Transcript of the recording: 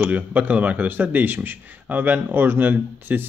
Oluyor. Bakalım arkadaşlar, değişmiş. Ama ben orijinalitesi.